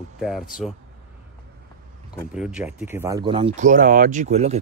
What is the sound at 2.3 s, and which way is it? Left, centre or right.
Speech, centre.